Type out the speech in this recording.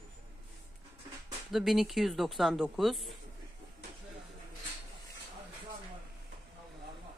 Bu da 1299.